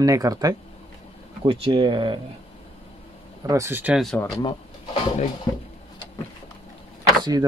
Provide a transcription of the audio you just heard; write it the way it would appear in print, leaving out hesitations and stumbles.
नहीं करते, कुछ रेसिस्टेंस और like see the.